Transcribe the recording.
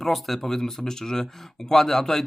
proste, powiedzmy sobie szczerze, układy, a tutaj